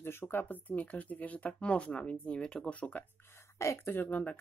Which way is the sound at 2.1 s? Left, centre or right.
Centre.